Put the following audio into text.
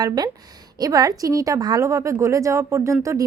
পারবেন। এবার চিনিটা ভালোভাবে গলে যাওয়া পর্যন্ত।